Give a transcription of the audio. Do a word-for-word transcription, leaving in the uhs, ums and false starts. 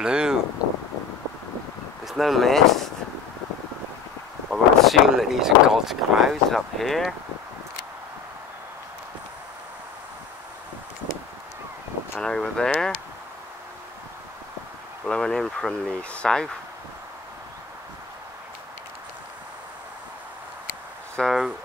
Blue. There's no mist. I would assume that these are God's clouds up here and over there, blowing in from the south. So